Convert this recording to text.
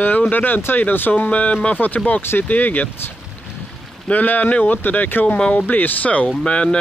Under den tiden som man får tillbaka sitt eget. Nu lär nog inte det komma att bli så, men.